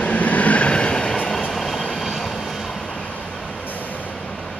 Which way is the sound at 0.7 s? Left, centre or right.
Left.